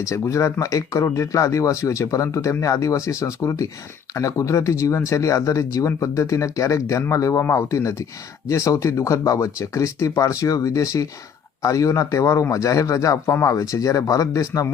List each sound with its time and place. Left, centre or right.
0.0 s speech: left